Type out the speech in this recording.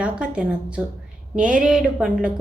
దాకా తినొచ్చు. నేరేడు పండ్లకు.